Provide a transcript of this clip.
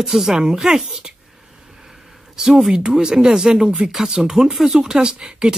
Zu seinem Recht. So wie du es in der Sendung wie Katz und Hund versucht hast, geht